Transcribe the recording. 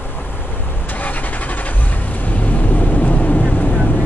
(no speech)